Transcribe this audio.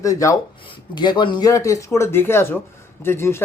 যাও, গিয়ে একবার নিজেরা টেস্ট করে দেখে আসো যে জিনিসটা।